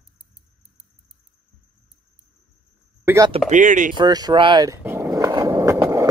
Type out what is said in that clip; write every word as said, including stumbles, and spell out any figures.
We got the Beardy first ride.